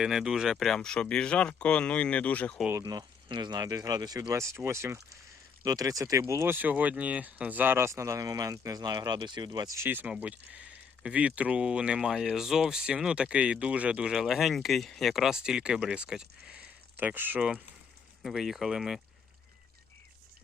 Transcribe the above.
Не дуже прям щоб і жарко, ну і не дуже холодно. Не знаю, десь градусів 28 до 30 було сьогодні. Зараз на даний момент, не знаю, градусів 26, мабуть. Вітру немає зовсім. Ну, такий дуже-дуже легенький, якраз тільки бризкать. Так що виїхали ми.